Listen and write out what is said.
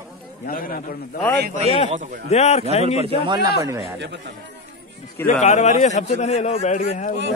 यहाँ ना पड़ मतलब और यार खाएंगे मोल ना पड़नी भाई यार। ये कारोबारी है सबसे पहले ये लोग बैठ गए हैं।